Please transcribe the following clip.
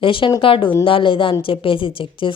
Ration card ఉందా లేదా అని చెప్పేసి చెక్.